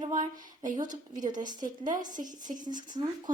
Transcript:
Var ve YouTube video destekli 8. Sıkıntının.